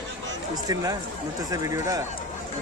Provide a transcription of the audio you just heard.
স্থির না, লুটতেছে ভিডিওটা।